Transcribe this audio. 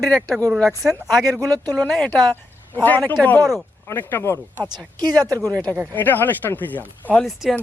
একটা গরু রাখছেন, আগের গুলোর তুলনায় এটা অনেকটা বড়। অনেকটা বড়। আচ্ছা, কি জাতের গরু এটা কাকা? এটা হলস্টাইন ফ্রিজিয়ান। হলস্টেইন।